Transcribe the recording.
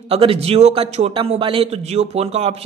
अगर जियो का छोटा मोबाइल है तो जियो फोन का ऑप्शन।